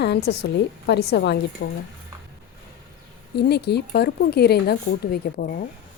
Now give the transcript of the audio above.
Answer சொல்லி பரிசை வாங்கிட்டு போங்க. இன்றைக்கி பருப்பும் கீரையும் தான் கூட்டு வைக்க போகிறோம்.